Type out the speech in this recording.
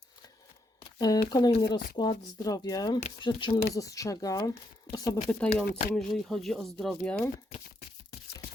Kolejny rozkład, zdrowie. Przed czym los ostrzega osobę pytającą, jeżeli chodzi o zdrowie.